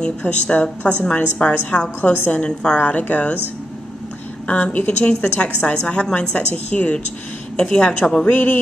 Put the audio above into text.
You push the plus and minus bars, how close in and far out it goes. You can change the text size. So I have mine set to huge. If you have trouble reading,